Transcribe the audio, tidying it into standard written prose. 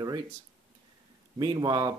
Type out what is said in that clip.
Rates. Meanwhile,